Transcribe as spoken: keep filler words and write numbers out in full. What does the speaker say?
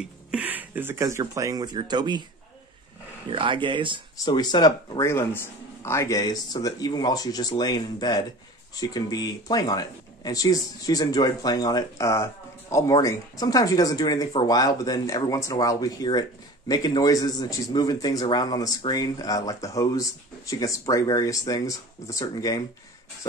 Is it because you're playing with your Tobii? Your eye gaze? So we set up Raylan's eye gaze so that even while she's just laying in bed, she can be playing on it. And she's she's enjoyed playing on it uh, all morning. Sometimes she doesn't do anything for a while, but then every once in a while we hear it making noises and she's moving things around on the screen, uh, like the hose. She can spray various things with a certain game. So.